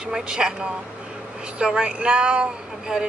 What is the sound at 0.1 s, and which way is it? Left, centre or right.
Speech, centre.